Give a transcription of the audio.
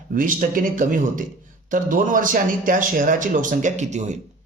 20 टक्क्यांनी कमी होते, तर 2 वर्षांनी त्या शहराची लोकसंख्या किती होईल?